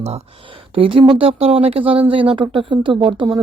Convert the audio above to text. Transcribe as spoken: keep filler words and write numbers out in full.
না। তো ইতিমধ্যে আপনারা অনেকে জানেন যে এই নাটকটা কিন্তু বর্তমানে।